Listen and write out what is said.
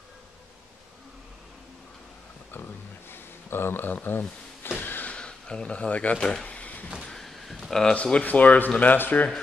I don't know how that got there. So wood floors in the master.